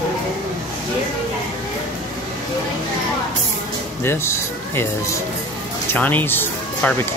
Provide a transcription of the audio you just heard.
This is Johnny's Barbecue.